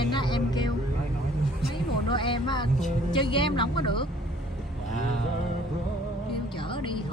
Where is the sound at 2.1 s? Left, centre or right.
Centre.